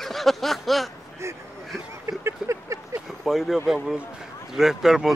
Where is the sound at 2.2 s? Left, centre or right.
Right.